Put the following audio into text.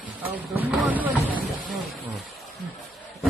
ಅವು ಬ್ರಹ್ಮ ಅಂದ್ರೆ ಒಂದು ಗಂಡ.